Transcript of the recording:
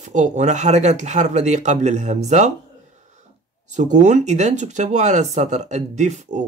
هنا حركة الحرف الذي قبل الهمزة سكون، إذا تكتب على السطر الدفء.